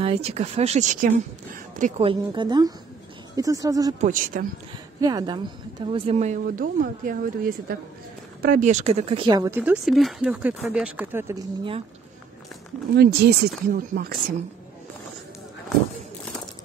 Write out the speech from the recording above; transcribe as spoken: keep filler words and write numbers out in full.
Эти кафешечки. Прикольненько, да? И тут сразу же почта. Рядом. Это возле моего дома. Вот я говорю, если так пробежкой, так как я вот иду себе легкой пробежкой, то это для меня, ну, десять минут максимум.